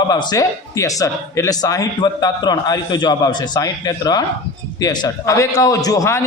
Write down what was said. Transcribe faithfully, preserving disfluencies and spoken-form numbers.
આવશે ત્રેસઠ. એટલે સાહીઠ વત્તા ત્રણ, આ રીતે જવાબ આવશે, સાહીઠ ને ત્રણ ત્રેસઠ. હવે કહો, જોહાન.